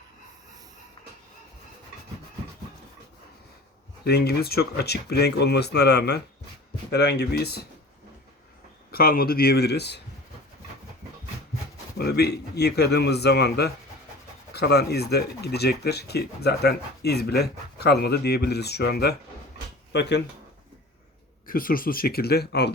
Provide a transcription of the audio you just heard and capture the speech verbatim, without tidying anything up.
Rengimiz çok açık bir renk olmasına rağmen herhangi bir iz kalmadı diyebiliriz. Bunu bir yıkadığımız zaman da kalan iz de gidecektir ki zaten iz bile kalmadı diyebiliriz şu anda. Bakın, kusursuz şekilde aldık.